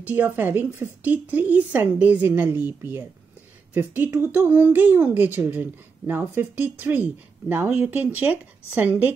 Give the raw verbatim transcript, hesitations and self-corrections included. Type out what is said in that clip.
Of having fifty-three Sundays in a leap year. fifty-two तो होंगे ही होंगे children. Now fifty-three. Now you can check Sunday.